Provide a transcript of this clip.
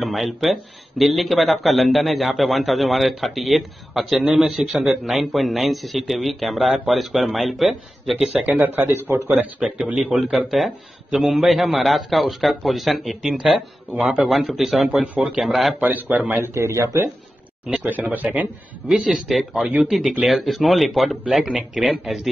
Mile पे। दिल्ली के बाद आपका लंदन है जहां पे 1138 और चेन्नई में 609.9 सीसीटीवी कैमरा है पर स्क्वायर माइल पे, जो कि सेकंड और थर्ड स्पॉट को रेस्पेक्टिवली होल्ड करते हैं। जो मुंबई है महाराष्ट्र का, उसका पोजीशन 18th है, वहां पे 157.4 कैमरा है पर स्क्वायर माइल के एरिया पे। Next question number second, which state or UT declare snow leopard black neck crane as the